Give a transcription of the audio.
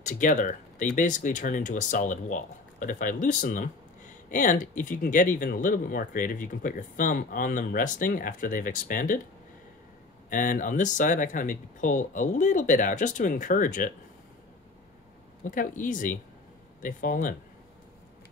Together, they basically turn into a solid wall. But if I loosen them, and if you can get even a little bit more creative, you can put your thumb on them resting after they've expanded. And on this side, I kind of maybe pull a little bit out just to encourage it. Look how easy they fall in.